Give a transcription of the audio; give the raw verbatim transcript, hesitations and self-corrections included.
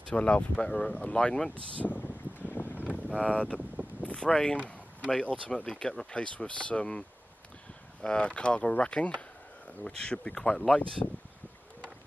to allow for better alignments. Uh, the frame may ultimately get replaced with some uh, cargo racking, which should be quite light.